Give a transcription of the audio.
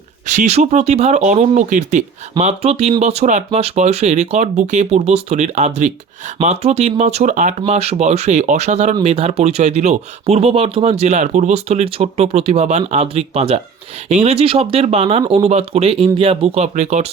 শিশু প্রতিভার অনন্য কীর্তি। মাত্র 3 বছর 8 মাস বয়সে রেকর্ড বুকে পূর্বস্থলীর আদ্রিক। মাত্র 3 বছর 8 মাস বয়সে অসাধারণ মেধার পরিচয় দিল পূর্ব বর্ধমান জেলার পূর্বস্থলীর ছোট্ট প্রতিভাবান আদ্রিক পাঁজা। ইংরেজি শব্দের বানান অনুবাদ করে India book of records.